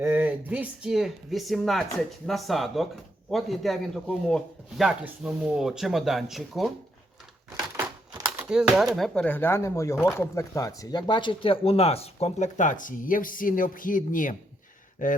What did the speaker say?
218 насадок. От іде він в такому якісному чемоданчику. І зараз ми переглянемо його комплектацію. Як бачите, у нас в комплектації є всі необхідні.